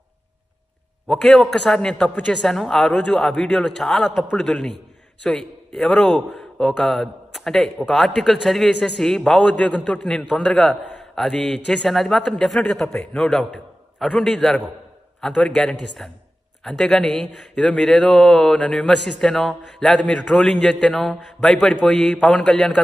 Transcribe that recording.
ఒకే ఒక్కసారి నేను తప్పు చేశాను. ఆ రోజు ఆ వీడియోలో చాలా తప్పులు దొరికినాయి. సో ఎవరో ఒక ఆర్టికల్ చదివేసేసి భావోద్వేగంతో నేను తొందరగా అది చేశాను. అది మాత్రం డెఫినెట్గా తప్పే, నో డౌట్. అటువంటివి జరగవు, అంతవరకు గ్యారంటీ ఇస్తాను. అంతేగాని ఏదో మీరేదో నన్ను విమర్శిస్తేనో లేకపోతే మీరు ట్రోలింగ్ చేస్తేనో భయపడిపోయి పవన్ కళ్యాణ్.